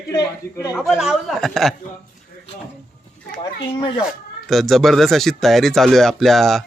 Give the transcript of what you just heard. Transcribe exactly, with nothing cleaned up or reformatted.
तर जबरदस्त अशी तयारी चालू आहे आपल्या.